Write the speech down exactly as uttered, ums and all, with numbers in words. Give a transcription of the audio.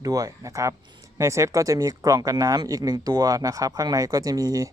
ด้วยนะครับ ในเซตก็จะมีกล่องกันน้ำอีกหนึ่งตัวนะครับ ข้างในก็จะมี